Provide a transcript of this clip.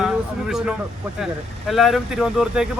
വിഷ്ണു എല്ലാവരും തിരുവനന്തപുരത്തേക്ക്.